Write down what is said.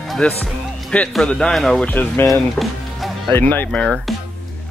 This pit for the dyno, which has been a nightmare.